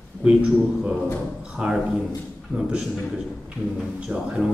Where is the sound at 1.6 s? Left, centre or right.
Centre.